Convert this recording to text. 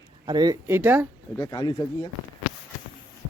আর এটা? এটা কালী সাজিয়া।